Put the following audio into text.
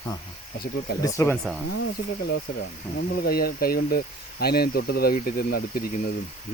പശുക്കൾ ഡിസ്റ്റർബൻസ് ആണ്. പശുക്കൾ കലവസരമാണ്. നമ്മൾ കൈ കൊണ്ട് അതിനെ തൊട്ട് തടവിട്ട് ചെന്ന് അടുത്തിരിക്കുന്നതും.